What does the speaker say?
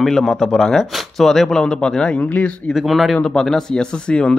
தமிழில் மாற்ற போகிறாங்க. ஸோ அதே போல் வந்து பார்த்தீங்கன்னா இங்கிலீஷ் இதுக்கு முன்னாடி வந்து பார்த்தீங்கன்னா எஸ்எஸ்சி வந்து.